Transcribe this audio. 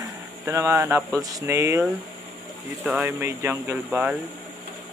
Ito naman, apple snail. Dito ay may jungle ball.